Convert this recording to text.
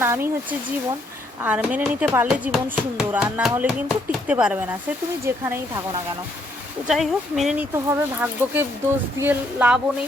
নামই হচ্ছে জীবন, আর মেনে নিতে পারলে জীবন সুন্দর, আর না হলে কিন্তু টিকতে পারবে না, সে তুমি যেখানেই থাকো না কেন। তো যাই হোক, মেনে নিতে হবে, ভাগ্যকে দোষ দিয়ে লাভও নেই।